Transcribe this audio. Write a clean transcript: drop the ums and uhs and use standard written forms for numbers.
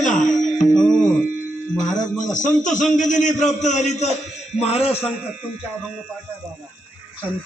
हो महाराज, मला संत संगतीने प्राप्त झाली तर महाराज सांगतात, तुमच्या अभंग पाठ आहे बाबा. संत.